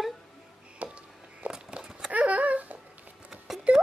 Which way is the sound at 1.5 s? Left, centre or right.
Centre.